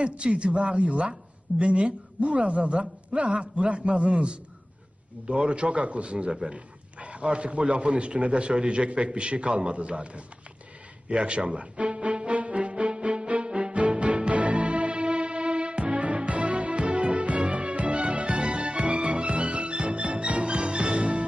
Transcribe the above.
Netice itibarıyla beni burada da rahat bırakmadınız. Doğru, çok haklısınız efendim. Artık bu lafın üstüne de söyleyecek pek bir şey kalmadı zaten. İyi akşamlar.